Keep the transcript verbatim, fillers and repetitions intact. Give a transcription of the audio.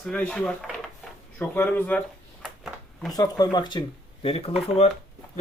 Sıra işi var. Şoklarımız var. Ruhsat koymak için deri kılıfı var.